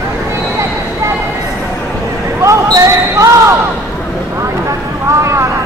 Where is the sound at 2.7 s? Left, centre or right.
Right.